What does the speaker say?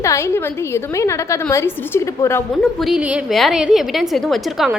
இந்த ஐலி வந்து எதுவுமே நடக்காத மாதிரி சிரிச்சுக்கிட்டு போறா. ஒன்றும் புரியலையே, வேற எதுவும் எவிடன்ஸ் எதுவும் வச்சிருக்காங்க.